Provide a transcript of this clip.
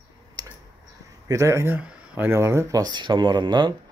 Bu yerda aynalari plastik ramlaridan.